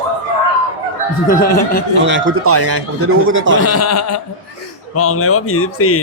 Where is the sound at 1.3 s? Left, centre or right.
Centre.